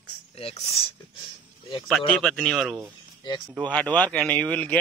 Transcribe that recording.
X. पति पत्नी और वो। X. Do hard work and you will get.